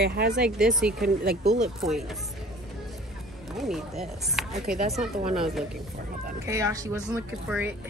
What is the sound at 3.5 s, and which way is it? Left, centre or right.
Speech, centre.